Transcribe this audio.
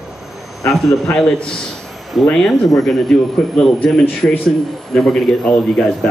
After the pilots land, we're going to do a quick little demonstration, then we're going to get all of you guys back.